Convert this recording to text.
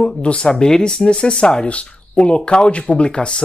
Dos saberes necessários. O local de publicação.